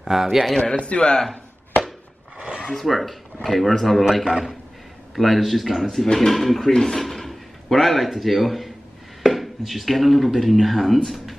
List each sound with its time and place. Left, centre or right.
0.0 s a man's voice: centre
0.6 s speech: left
2.3 s a sound: right
2.9 s speech: centre
4.2 s a man's voice: right
5.1 s speech: centre
6.7 s a sound: centre
8.1 s speech: centre